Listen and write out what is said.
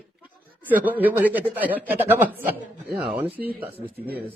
So memang dia kata tak takkan pasang. Ya, honestly tak semestinya.